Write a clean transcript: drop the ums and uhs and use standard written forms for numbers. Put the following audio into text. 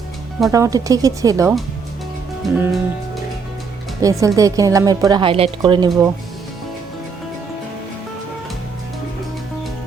মোটামুটি ঠিকই ছিল। পেন্সিল দিয়ে এঁকে নিলাম, এরপরে হাইলাইট করে নিব।